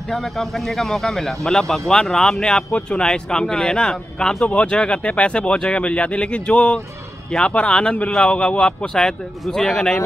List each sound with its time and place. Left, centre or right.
0.1 s speech: centre